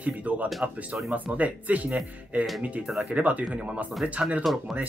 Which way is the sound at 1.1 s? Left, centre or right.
Right.